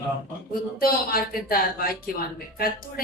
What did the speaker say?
உத்தம மார்க்கத்தார் பாக்கியவான்கள். கர்த்தருடைய.